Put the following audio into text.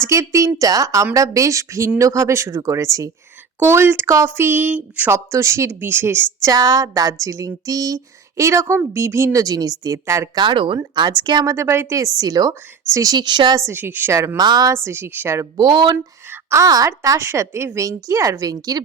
আজকের দিনটা আমরা বেশ ভিন্নভাবে শুরু করেছি। কোল্ড কফি, সপ্তর্ষির বিশেষ চা, দার্জিলিং টি, এইরকম বিভিন্ন জিনিস দিয়ে। তার কারণ আজকে আমাদের বাড়িতে এসেছিল শ্রীশিক্ষা, শ্রীশিক্ষার মা, শ্রীশিক্ষার বোন, আর তার সাথে ভেঙ্কি আর ভেঙ্কির।